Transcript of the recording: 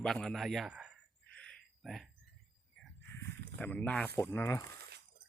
บ้างแล้วนะหญ้า นะ แต่มันหน้าฝนนะเนาะ